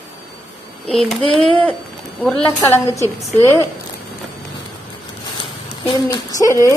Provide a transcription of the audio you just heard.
இது உருளைக்கிழங்கு சிப்ஸு, இது மிக்சரு.